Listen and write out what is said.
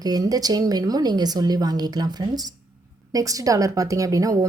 எந்த செயின் வேணுமோ நீங்கள் சொல்லி வாங்கிக்கலாம் friends. Next dollar பார்த்தீங்க அப்படின்னா.